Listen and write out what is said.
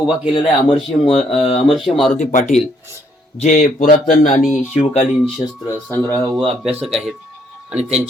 उभा केलेला आहे अमरसिंह मारुती पाटील, जे पुरातन आणि शिवकालीन शस्त्र संग्रह व अभ्यासक आहेत आणि त्यांच्या.